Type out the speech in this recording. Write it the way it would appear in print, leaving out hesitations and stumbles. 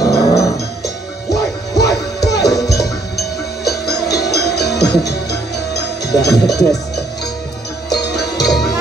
Woi, woi, woi. Ndak pedes.